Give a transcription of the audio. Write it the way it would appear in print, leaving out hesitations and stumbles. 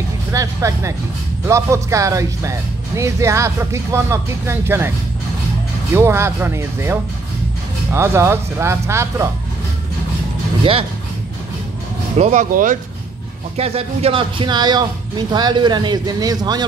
Kis respekt neki. Lapockára is mehet. Nézzél hátra, kik vannak, kik nincsenek. Jó hátra nézzél. Azaz, látsz hátra? Ugye? Lovagolt. A kezed ugyanazt csinálja, mintha előre néznél. Nézd, hanyat.